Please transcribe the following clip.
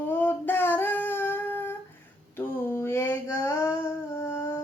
उद्धार तू ये ग.